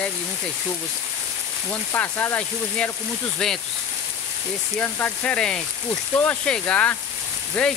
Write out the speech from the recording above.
Teve muitas chuvas. No ano passado as chuvas vieram com muitos ventos. Esse ano tá diferente. Custou a chegar, veio.